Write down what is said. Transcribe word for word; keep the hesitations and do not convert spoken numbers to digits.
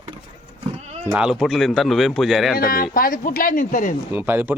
నాలుగు పూట్లు తింటా, నువ్వేం పూజారి అంటుంది. పది పుట్ల తింటా నేను. పది పూట్లు.